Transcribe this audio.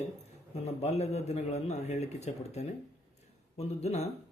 ನನ್ನ ಬಾಲ್ಯದ ದಿನಗಳನ್ನು ಹೇಳಲಿಕ್ಕೆ ಇಚ್ಛೆಪಡ್ತೇನೆ. ಒಂದು ದಿನ.